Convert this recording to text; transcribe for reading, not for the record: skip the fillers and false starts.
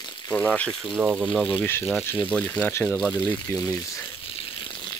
Pronašli su mnogo, mnogo više načina i boljih načina da vade litijum iz